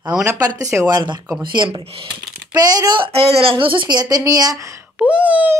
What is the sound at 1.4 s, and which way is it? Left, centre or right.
A woman's voice, right.